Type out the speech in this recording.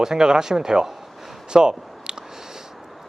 생각을 하시면 돼요. 그래서